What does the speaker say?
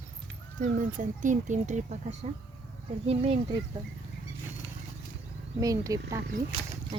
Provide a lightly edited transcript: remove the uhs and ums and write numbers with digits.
तुम्ही म्हणसान तीन तीन ड्रिपा कशा, तर ही मेन ड्रीप टाकली.